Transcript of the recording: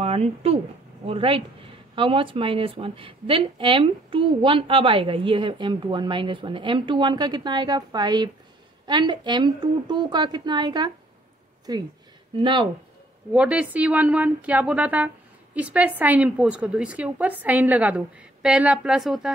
12, all right, how much? -1. Then M21 अब आएगा, ये है M21 -1 है, M21 का कितना आएगा? 5, एंड M22 का कितना आएगा? 3। Now what is C11? क्या बोला था? इस पर साइन इम्पोज कर दो, इसके ऊपर साइन लगा दो, पहला प्लस होता।